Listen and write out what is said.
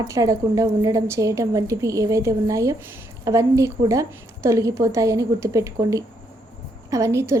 మాట్లాడకుండా ఉండడం చేయటం వంటివి ఏవైతే ఉన్నాయో అవన్నీ కూడా తొలగిపోతాయని గుర్తుపెట్టుకోండి. అవన్నీ.